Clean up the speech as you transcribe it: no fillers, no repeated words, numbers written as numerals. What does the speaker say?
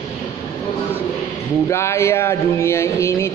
Budaya dunia ini.